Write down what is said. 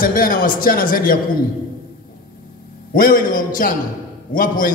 Tembea na wasichana zaidi ya 10. Wewe ni wa mchana, wapo.